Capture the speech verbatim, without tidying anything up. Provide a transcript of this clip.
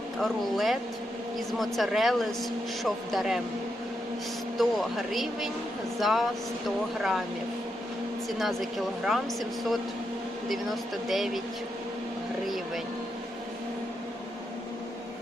Рулет із моцарели з шовдарем сто гривень за сто грамів. Ціна за кілограм сімсот дев'яносто дев'ять гривень.